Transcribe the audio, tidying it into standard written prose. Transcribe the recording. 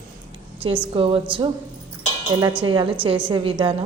చేసుకోవచ్చు. ఎలా చేయాలి, చేసే విధానం.